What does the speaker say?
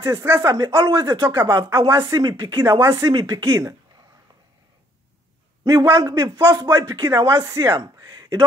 Stressa bin ɔlwez de tɔk abawt, "A wan si mi pikin, a wan si mi pikin. Mi fɔs bɔy pikin, a wan si am." I dɔn